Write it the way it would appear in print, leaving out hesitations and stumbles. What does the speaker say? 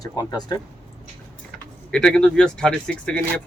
কন্ট্রাস্টে। এটা কিন্তু ভিউয়ার্স 36 থেকে নিয়ে।